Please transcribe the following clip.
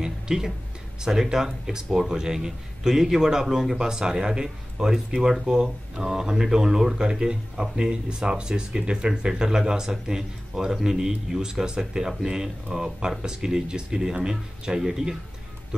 ठीक है, select all export हो जाएंगे। तो ये कीवर्ड आप लोगों के पास सारे आ गए और इस कीवर्ड को हमने डाउनलोड करके अपने हिसाब से इसके डिफरेंट फिल्टर लगा सकते हैं और अपने लिए यूज़ कर सकते हैं अपने पर्पस के लिए, जिसके लिए हमें चाहिए, ठीक है। तो।